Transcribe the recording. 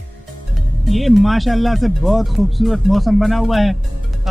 ये माशाल्लाह से बहुत खूबसूरत मौसम बना हुआ है।